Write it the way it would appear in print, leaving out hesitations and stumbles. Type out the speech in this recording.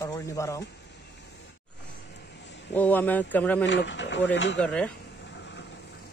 Role निभा रहा हूँ। वो हमें कैमरामैन लोग वो रेडी कर रहे हैं।